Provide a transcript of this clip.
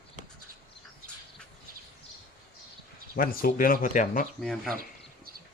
วันศุกร์เด้อเนาะพ่อแต้มเนาะ แม่นครับ